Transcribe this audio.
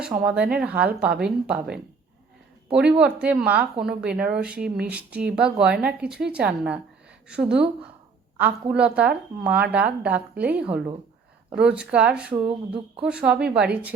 সমাধানের হাল পাবেন পাবেন। পরিবর্তে মা কোনো বেনারসি, মিষ্টি বা গয়না কিছুই চান না, শুধু আকুলতার মা ডাক ডাকলেই হলো। রোজকার সুখ দুঃখ সবই বাড়ির।